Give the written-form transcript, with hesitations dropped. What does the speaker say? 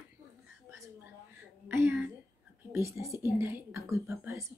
Pasok na. Ayan, magbibihis na si Inday. Ako'y papasok.